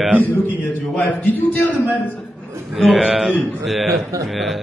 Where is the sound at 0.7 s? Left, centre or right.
Left.